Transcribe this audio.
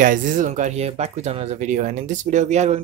Guys, this is Onkar here, back with another video, and in this video we are going